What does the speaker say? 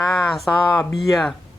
ซอเบีย